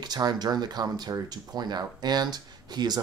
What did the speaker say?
Time during the commentary to point out, and he is a